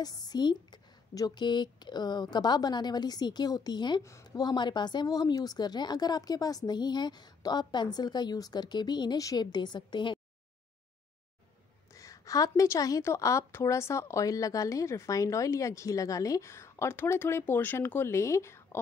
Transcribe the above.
Sink जो कि कबाब बनाने वाली सींकें होती हैं वो हमारे पास हैं, वो हम यूज़ कर रहे हैं। अगर आपके पास नहीं है तो आप पेंसिल का यूज़ करके भी इन्हें शेप दे सकते हैं। हाथ में चाहें तो आप थोड़ा सा ऑयल लगा लें, रिफाइंड ऑयल या घी लगा लें और थोड़े थोड़े पोर्शन को लें।